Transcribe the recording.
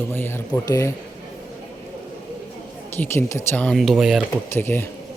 Dubai এয়ারপোর্টে কি কিনতে চান দুবাই এয়ারপোর্ট থেকে?